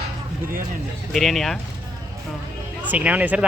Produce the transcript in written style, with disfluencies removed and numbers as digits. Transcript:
బిర్యానీ అండి. బిర్యానీయా? చికెన్ ఏమైనా వేసారు?